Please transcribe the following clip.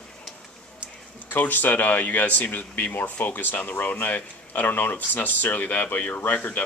Coach said you guys seem to be more focused on the road, and I don't know if it's necessarily that, but your record